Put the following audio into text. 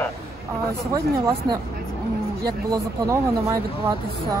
Сьогодні, власне, як було заплановано, має відбуватися